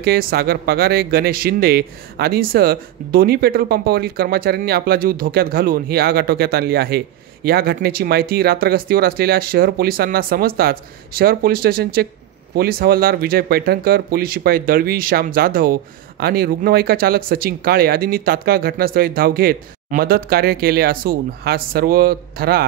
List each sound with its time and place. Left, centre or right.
0.0 s speech: right